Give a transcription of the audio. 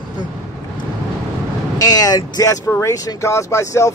And desperation caused by cell